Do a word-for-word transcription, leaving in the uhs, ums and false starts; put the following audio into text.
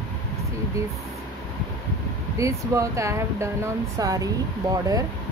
See this, this work I have done on sari border.